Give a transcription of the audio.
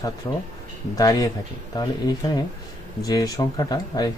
ছাত্র দাঁড়িয়ে থাকে। তাহলে এইখানে যে সংখ্যাটা আর।